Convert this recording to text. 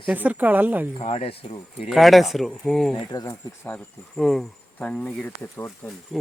ಹೆಸರು ಕಾಳಲ್ಲ ಇದು. ಕಾಡೆಸರು. ಕಾಡೆಸರು. Nitrogen fix ಆಗುತ್ತೆ. ತಣ್ಣಗಿರುತ್ತೆ ತೋಟದಲ್ಲಿ.